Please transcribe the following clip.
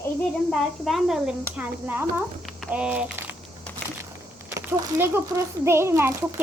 Ederim. Belki ben de alırım kendime ama çok Lego prosu değilim yani çok.